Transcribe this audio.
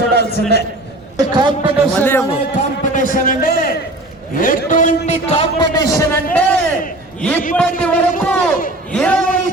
చూడాల్సిందే. కాంపిటీషన్ అంటే ఎటువంటి కాంపిటీషన్ అంటే ఇప్పటి వరకు 20.